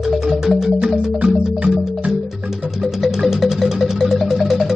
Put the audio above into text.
(no speech)